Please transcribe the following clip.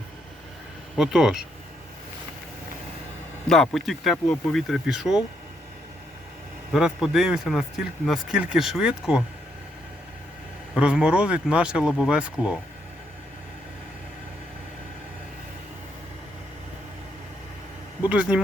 Отож. Да, потік теплого повітря пішов. Зараз подивимося, наскільки швидко розморозить наше лобове скло. Буду знімати.